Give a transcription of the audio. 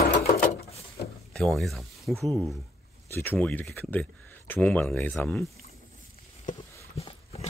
대왕 해삼. 우후. 제 주먹이 이렇게 큰데 주먹만한 해삼.